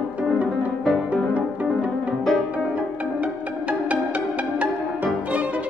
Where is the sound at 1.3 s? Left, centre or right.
Right.